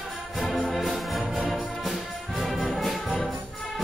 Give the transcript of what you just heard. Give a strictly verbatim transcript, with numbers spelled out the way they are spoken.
(no speech)